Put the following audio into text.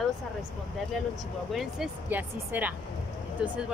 A responderle a los chihuahuenses y así será. Entonces,